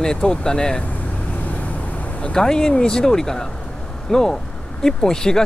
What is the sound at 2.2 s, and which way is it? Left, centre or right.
Speech, centre.